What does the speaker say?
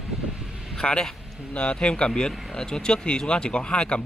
Khá đẹp. Thêm cảm biến. Trước thì chúng ta chỉ có hai cảm.